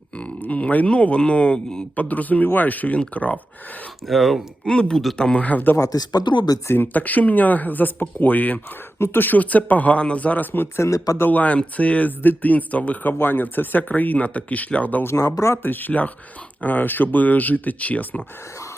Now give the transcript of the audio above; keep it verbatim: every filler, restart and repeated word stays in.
М, Майно, воно підрозуміває, що він крав. Е, Не буду там вдаватись в подробиці. Так що мене заспокоює? Ну, то, що це погано, зараз ми це не подолаємо, це з дитинства виховання, це вся країна такий шлях должна обрати, шлях, е, щоб жити чесно.